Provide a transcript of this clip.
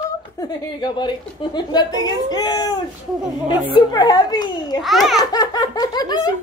Here you go, buddy. That thing is huge. It's super heavy.